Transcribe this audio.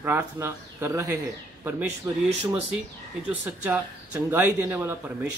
प्रार्थना कर रहे हैं। परमेश्वर यीशु मसीह ये जो सच्चा चंगाई देने वाला परमेश्वर।